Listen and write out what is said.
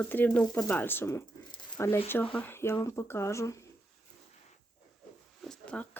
Потрібно в подальшому. А для цього я вам покажу. Ось так.